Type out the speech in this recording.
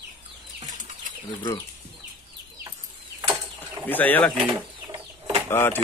Ini bro. Ini saya lagi di